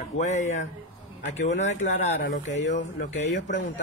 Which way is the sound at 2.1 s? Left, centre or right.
Left.